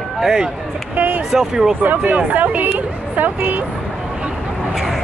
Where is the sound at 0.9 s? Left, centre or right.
Right.